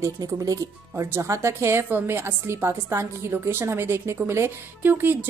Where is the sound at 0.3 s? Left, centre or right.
Right.